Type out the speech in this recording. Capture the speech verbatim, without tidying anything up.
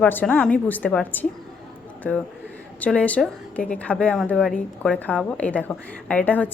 পারছো না, আমি বুঝতে পারছি। তো চলে এসো, কে কে খাবে আমাদের বাড়ি করে খাওয়াবো। এই দেখো, আর এটা হচ্ছে।